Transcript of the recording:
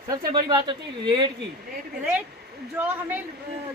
सबसे बड़ी बात होती है रेट की। रेट जो हमें।